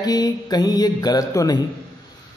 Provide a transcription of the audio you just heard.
कि कहीं ये गलत तो नहीं।